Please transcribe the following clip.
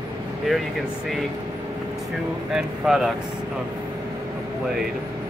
Here you can see two end products of a blade.